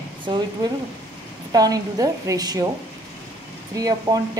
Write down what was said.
So it will turn into the ratio 3 upon